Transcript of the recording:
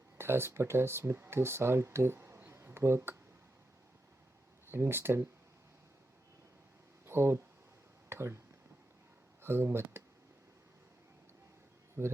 Jos Buttler, Smith, Salt, Brook, Livingstone, Overton, Ahmed.